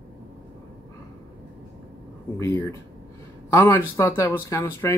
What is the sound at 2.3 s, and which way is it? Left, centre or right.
Speech, centre.